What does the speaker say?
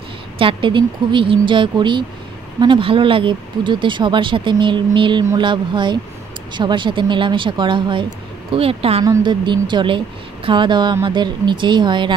4টে দিন খুবই এনজয় করি, মানে ভালো লাগে। পুজোতে সবার সাথে মেল মোলাপ হয়, সবার সাথে মেলামেশা করা হয়, খুবই একটা আনন্দের দিন চলে। খাওয়া দাওয়া আমাদের নিচেই হয়।